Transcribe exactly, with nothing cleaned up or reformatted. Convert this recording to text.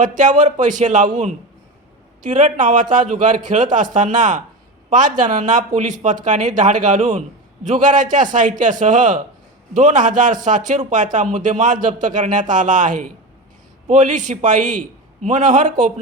पत्त्यावर पैसे लावून तिरट नावाचा जुगार खेळत असताना पाच जणांना पोलीस पथकाने धाड घालून जुगाराच्या साहित्यासह दोन हजार सातशे रुपयाचा मुद्देमाल जप्त करण्यात आला आहे. पोलीस शिपाई मनोहर कोपना.